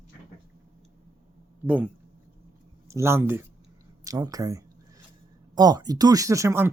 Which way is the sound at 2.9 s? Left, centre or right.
Centre.